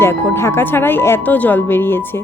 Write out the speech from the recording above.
দেখো, ঢাকা ছাড়াই এত জল বেরিয়েছে।